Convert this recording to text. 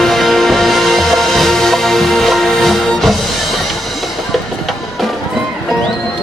(no speech)